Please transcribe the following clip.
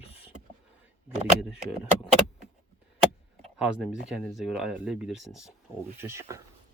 İleri geri şöyle bakın. Haznemizi kendinize göre ayarlayabilirsiniz. Oldukça şık.